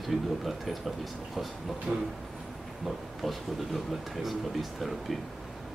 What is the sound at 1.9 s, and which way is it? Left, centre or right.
Speech, right.